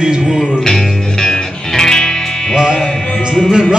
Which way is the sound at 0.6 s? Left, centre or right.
Centre.